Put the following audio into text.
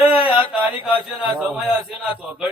આ તારીખ હશે ને આ સમય હશે ને આ.